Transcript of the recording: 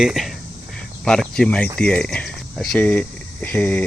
पार्कची माहिती आहे. असे हे.